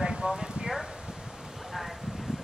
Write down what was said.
Moments here.